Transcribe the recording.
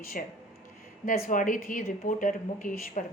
છે. નસવાડીથી રિપોર્ટર મુકેશ પરમાર.